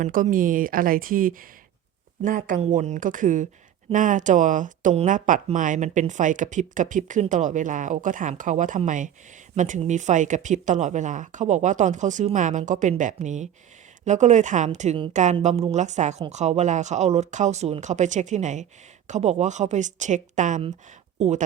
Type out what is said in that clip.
มันก็มีอะไรที่ น่ากังวลก็คือหน้าจอตรงหน้าปัดไมล์มันเป็นไฟกระพริบกระพริบขึ้นตลอดเวลาโอก็ถามเขาว่าทำไมมันถึงมีไฟกระพริบตลอดเวลา เขาบอกว่าตอนเขาซื้อมามันก็เป็นแบบนี้ แล้วก็เลยถามถึงการบำรุงรักษาของเขาเวลาเขาเอารถเข้าศูนย์เขาไปเช็คที่ไหน เขาบอกว่าเขาไปเช็คตามอู่